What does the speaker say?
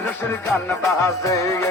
রসের গান বাজে।